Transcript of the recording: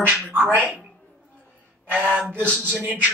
McCrea, and this is an